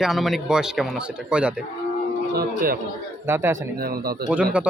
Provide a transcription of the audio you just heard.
আনুমানিক বয়স কেমন আছে এটা? কয় দাঁতে? দাঁতে এখন। দাঁতে আসেনি। এখন দাঁতে। ওজন কত?